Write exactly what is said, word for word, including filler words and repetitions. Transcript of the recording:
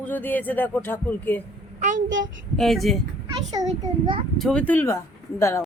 পুজো দিয়েছে দেখো ঠাকুরকে। এই যে ছবি তুলবা, দাঁড়াও।